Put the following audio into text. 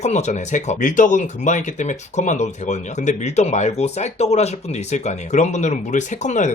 컵 넣었잖아요. 3컵. 밀떡은 금방 익기 때문에 2컵만 넣어도 되거든요. 근데 밀떡 말고 쌀떡으로 하실 분도 있을 거 아니에요. 그런 분들은 물을 3컵 넣어야.